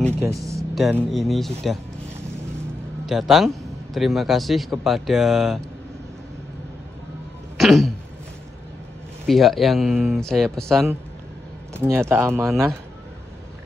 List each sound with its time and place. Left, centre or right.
0.3 s a man's voice: centre
3.1 s a man's voice: centre
7.5 s throat clearing: centre
9.3 s a man's voice: centre
11.7 s speech: centre